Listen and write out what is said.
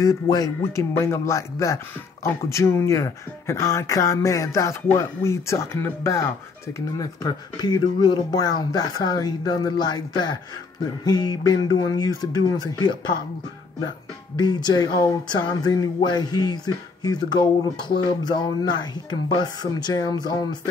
Good way we can bring them like that. Uncle Junior and Ikai Man, that's what we talking about. Taking the next person, Peter Riddle Brown, that's how he done it like that. He been doing, used to doing some hip hop DJ all times anyway. He's to go to clubs all night. He can bust some jams on the stage.